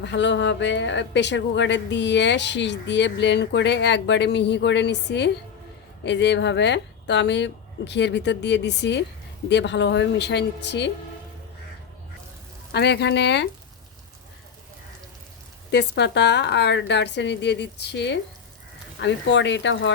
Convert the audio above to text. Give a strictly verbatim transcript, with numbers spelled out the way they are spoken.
ভালোভাবে প্রেশার কুকারে দিয়ে শীষ দিয়ে ব্লেন্ড করে একবারে মিহি করে নিছি, এই যে এভাবে। তো আমি ঘিয়ের ভিতর দিয়ে দিছি, দিয়ে ভালোভাবে মিশাই নিচ্ছি। আমি এখানে তেজপাতা আর দারচিনি দিয়ে দিচ্ছি। আমি পরে এটা হওয়ার।